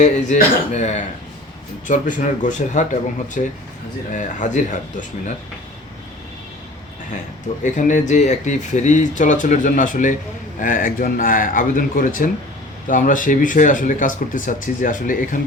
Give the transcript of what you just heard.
এই যে চরফ্যাশনের ঘোষের হাট এবং হচ্ছে হাজিরহাট দশমিনার, হ্যাঁ, তো এখানে যে একটি ফেরি চলাচলের জন্য আসলে একজন আবেদন করেছেন, তো আমরা সেই বিষয়ে আসলে কাজ করতে চাচ্ছি যে আসলে এখান।